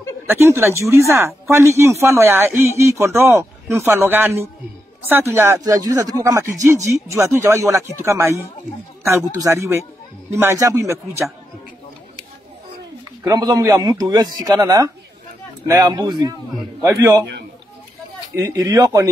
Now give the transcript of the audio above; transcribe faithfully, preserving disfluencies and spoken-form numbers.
Lakini tunajiuliza, kwani hii mfano ya hii, hii kondoo ni mfano gani? Sasa tunajiuliza tukiwa kama kijiji, juu hatujawahi ona kitu kama hii tangu tuzaliwe. Ni maajabu imekuja. Chromosome ya mtu huwezi shikana na na ya mbuzi. Kwa hivyo iliyoko ni.